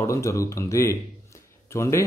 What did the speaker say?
జరుగుతుంది. చూడండి.